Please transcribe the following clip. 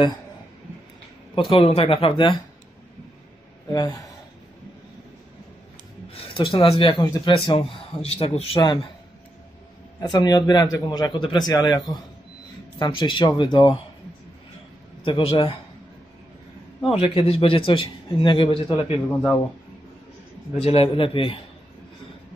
Pod kołdrą tak naprawdę. Ktoś to nazwie jakąś depresją, gdzieś tak usłyszałem. Ja sam nie odbierałem tego może jako depresję, ale jako stan przejściowy do tego, że no, że kiedyś będzie coś innego i będzie to lepiej wyglądało. Będzie lepiej.